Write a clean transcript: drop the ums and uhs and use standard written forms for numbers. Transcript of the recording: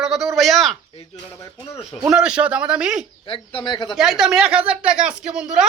কত করে ভাইয়া? এই জোড়াটা ভাই 1500। 1500। দামাদামি? একদম 1000। একদম 1000 টাকা আজকে বন্ধুরা।